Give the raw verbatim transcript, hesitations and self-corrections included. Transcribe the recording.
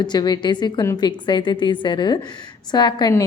కూర్చోబెట్టేసి కొన్ని పిక్స్ అయితే తీశారు. సో అక్కడి.